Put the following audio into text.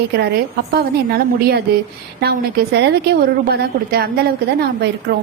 கேட்குறாரு. அப்பா வந்து என்னால் முடியாது, நான் உனக்கு செலவுக்கே 1 ரூபாய் தான் கொடுத்தேன், அந்த அளவுக்கு தான் நாம் இருக்கிறோம்.